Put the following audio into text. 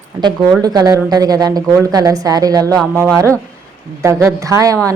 అంటే gold colour ఉంటుంది కదండి, గోల్డ్ కలర్ శారీలలో అమ్మవారు దగద్దాయమాన.